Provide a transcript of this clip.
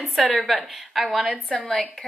Setter, but I wanted some like